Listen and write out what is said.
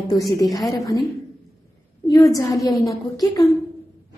तोसी देखाएर भने, यो जाली ऐनाको के काम?